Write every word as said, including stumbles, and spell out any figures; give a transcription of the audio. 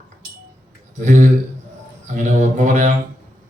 അത് അങ്ങനെ ഓർമ്മ പറയാൻ.